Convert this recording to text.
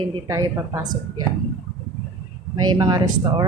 Hindi tayo papasok yan. May mga restaurant.